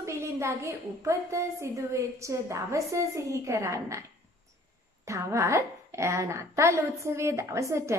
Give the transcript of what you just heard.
බිලිඳාගේ උපත සිදුවෙච්ච දවස සිහි කරන්නයි. තවත් නත්තල් උත්සවයේ දවසට.